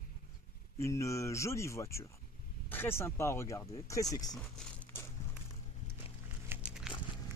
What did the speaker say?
Une jolie voiture, très sympa à regarder, très sexy.